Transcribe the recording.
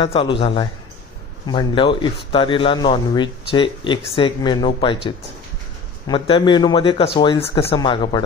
चालू झाला आहे म्हणल्यावर इफ्तारीला नॉनव्हेजचे एक से एक मेनू पाहिजेच. मग त्या मेनूमध्ये कसवाईल्स कसं मागं पडत.